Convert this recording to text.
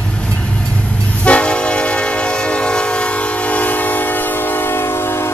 (no speech)